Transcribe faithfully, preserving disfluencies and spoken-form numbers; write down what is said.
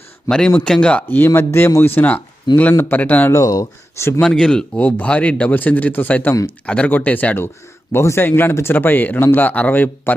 మరీ ముఖ్యంగా ఈ మధ్య ముగిసిన ఇంగ్లాండ్ పర్యటనలో శుభ్మన్ గిల్ ఓ భారీ డబుల్ సెంచరీతో సైతం అదరగొట్టేశాడు. బహుశా ఇంగ్లాండ్ పిచ్లపై రెండు వందల అరవై.